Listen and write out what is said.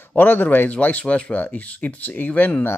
Or otherwise, vice versa. It's even